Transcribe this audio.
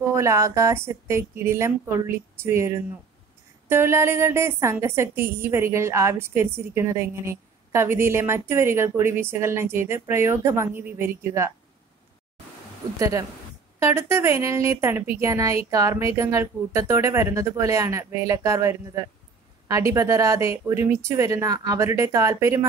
പോലാകാശത്തെ കിടിലം കൊള്ളിച്ചുയരുന്നു. തൊഴിലാളികളുടെ സംഘശക്തി ഈ വരികളിൽ ആവിഷ്കരിച്ചിരിക്കുന്നതെങ്ങനെ? കവിതയിലെ മറ്റു വരികൾ കൂടി വിശകലനം ചെയ്ത് പ്രയോഗഭംഗി വിവരിക്കുക. ഉത്തരം: കടുത്ത വേനലിനെ തണുപ്പിക്കാനായി കാർമേഘങ്ങൾ കൂട്ടത്തോടെ വരുന്നതുപോലെയാണ് വേലക്കാർ വരുന്നത്. അടിപതറാതെ ഒരുമിച്ചു വരുന്ന അവരുടെ കാൽപ്പെരുമാ.